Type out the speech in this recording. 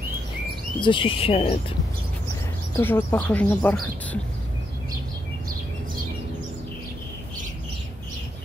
Защищает. Тоже вот похоже на бархатцы.